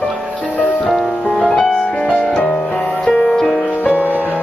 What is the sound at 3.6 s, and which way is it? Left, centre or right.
Music, left.